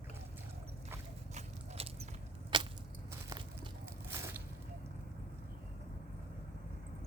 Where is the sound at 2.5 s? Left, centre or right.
Centre.